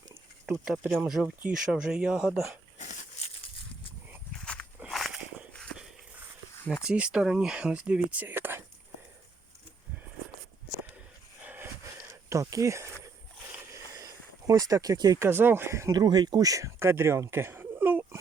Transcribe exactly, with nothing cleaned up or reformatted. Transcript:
Тут прям жовтіша вже ягода. На цій стороні, ось дивіться яка. Так, і ось так, як я й казав, другий кущ кадрянки. Ну,